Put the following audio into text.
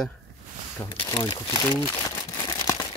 Grind coffee beans.